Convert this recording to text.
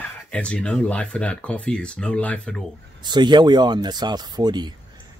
As you know, life without coffee is no life at all. So here we are on the South 40.